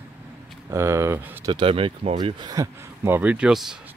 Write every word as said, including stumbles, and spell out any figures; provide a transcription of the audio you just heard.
Uh, that I make more, more videos.